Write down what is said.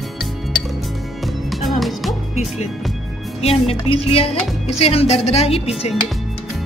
अब हम इसको पीस लेते हैं। ये हमने पीस लिया है, इसे हम दरदरा ही पीसेंगे।